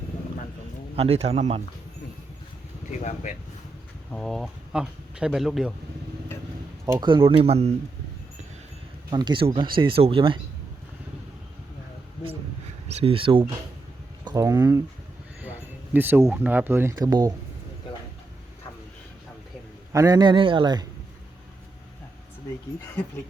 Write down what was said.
น้ำมันตรงนู้น อันนี้ถังน้ำมัน ที่วางแบต อ๋อเอาใช้แบตลูกเดียวอ๋อเครื่องรุ่นนี้มันกี่สูบนะสี่สูบใช่ไหม บูน สี่สูบของ วาง มิตซูนะครับตัวนี้เทอร์โบ กำลังทำเทมอยู่ อันนี้นี่อะไร สเดกี้พลิก